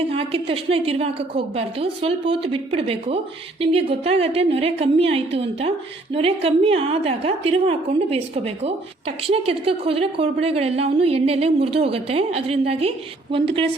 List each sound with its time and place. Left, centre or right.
0.1 s a woman's voice: right